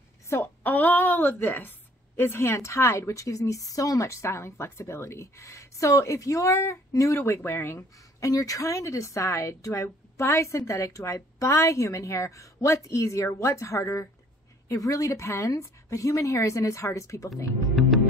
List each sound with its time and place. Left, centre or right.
0.3 s a woman's voice: left
8.3 s a woman's voice: left